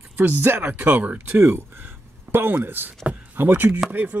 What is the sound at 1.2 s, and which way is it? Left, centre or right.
Speech, right.